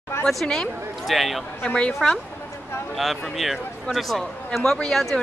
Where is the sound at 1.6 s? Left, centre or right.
Centre.